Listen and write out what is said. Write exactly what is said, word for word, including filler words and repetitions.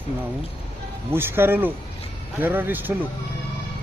ముష్కరులు, టెర్రరిస్టులు.